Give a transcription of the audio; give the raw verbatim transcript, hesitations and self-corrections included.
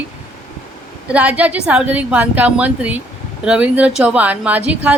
राज्याचे सार्वजनिक बांधकाम मंत्री रवींद्र चव्हाण, माजी खासदार.